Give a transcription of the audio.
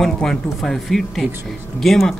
1.25 feet دی. Gamma.